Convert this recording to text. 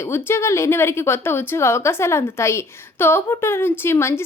ఉద్యోగాలు లేని వారికి కొత్త ఉద్యోగ అవకాశాలు అందుతాయి. తోబుట్టుల నుంచి మంచి